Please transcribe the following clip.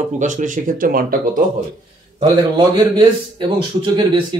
প্রকাশ করি সেক্ষেত্রে মানটা কত হবে? তাহলে দেখো, লগের বেস এবং সূচকের বেস।